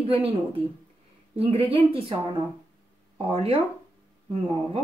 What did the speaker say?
2 minuti. Gli ingredienti sono olio, un uovo.